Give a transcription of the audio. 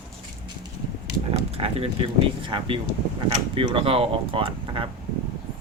นะครับขาที่เป็นฟิวนี่คือขาฟิวนะครับฟิวเราก็เอาออกก่อนนะครับ